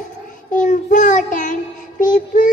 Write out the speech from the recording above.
Important people.